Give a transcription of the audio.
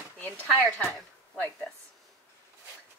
The entire time like this.